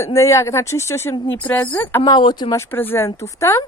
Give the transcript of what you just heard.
No jak, na 38 dni prezent? A mało ty masz prezentów tam?